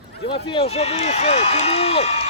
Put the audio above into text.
Тимофей уже вышел! Тимур!